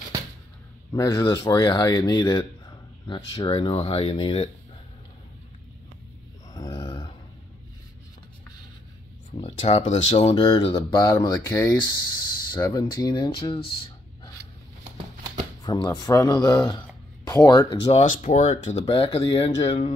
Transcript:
Measure this for you how you need it. Not sure I know how you need it. From the top of the cylinder to the bottom of the case, 17 inches. From the front of the port, exhaust port, to the back of the engine,